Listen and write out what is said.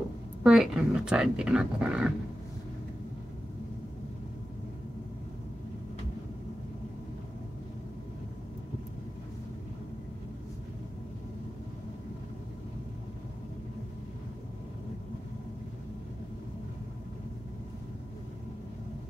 Right inside the inner corner.